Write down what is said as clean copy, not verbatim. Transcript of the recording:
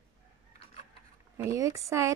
Are you excited?